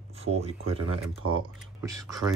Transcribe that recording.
40 quid in it in parts, which is crazy.